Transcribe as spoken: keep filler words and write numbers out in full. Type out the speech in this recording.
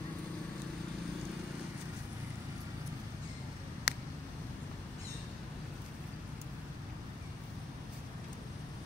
(no speech)